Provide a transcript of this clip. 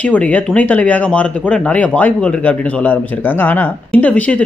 கட்சியுடைய துணைத் தலைவியாக மாறதுக்கு கூட நிறைய வாய்ப்புகள் இருக்கு அப்படின்னு சொல்ல ஆரம்பிச்சிருக்காங்க. ஆனா இந்த விஷயத்திற்கு